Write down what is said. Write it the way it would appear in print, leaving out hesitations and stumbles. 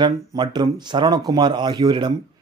மற்றும் சரவணகுமார் ஆகியோரிடம்.